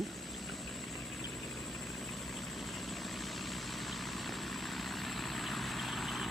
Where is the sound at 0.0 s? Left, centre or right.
Centre.